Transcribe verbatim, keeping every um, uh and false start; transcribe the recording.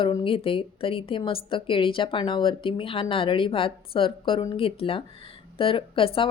करून घेते. तर इथे मस्त केळीच्या पानावरती मी हा नारळी भात सर्व करून घेतला. तर कसा.